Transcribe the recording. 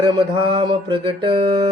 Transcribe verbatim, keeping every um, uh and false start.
परमधाम प्रगट.